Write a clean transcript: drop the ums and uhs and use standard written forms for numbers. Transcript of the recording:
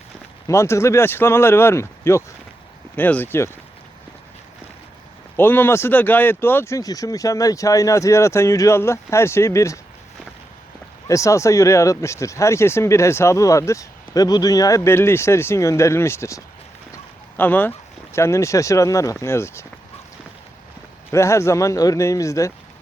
Mantıklı bir açıklamaları var mı? Yok. Ne yazık ki yok. Olmaması da gayet doğal çünkü şu mükemmel kainatı yaratan Yüce Allah her şeyi bir esasa göre yaratmıştır. Herkesin bir hesabı vardır ve bu dünyaya belli işler için gönderilmiştir. Ama kendini şaşıranlar var ne yazık ki. Ve her zaman örneğimizde.